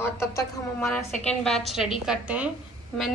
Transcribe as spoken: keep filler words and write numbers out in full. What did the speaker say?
और तब तक हम हमारा second batch ready करते हैं। मैंने।